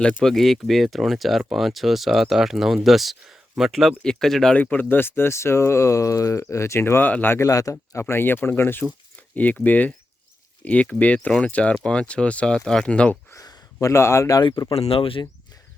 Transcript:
લગભગ 1, 2, 3, 4, 5, 6, 7, 8, 9, 10, મતલબ એક જ ડાળી પર 10 10 ઝીંડવા લાગેલા હતા. આપણે અહીંયા પણ ગણીશું, 1, 2, 1, 2, 3, 4, 5, 6, 7, 8, 9, મતલબ આ ડાળી પર પણ 9 છે.